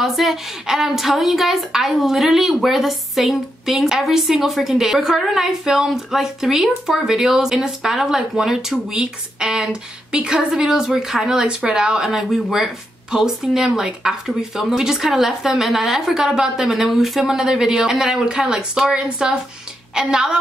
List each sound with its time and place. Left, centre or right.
0.0 s a woman's voice: centre